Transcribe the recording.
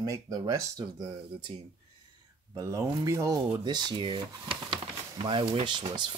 Make the rest of the team. But lo and behold, this year, my wish was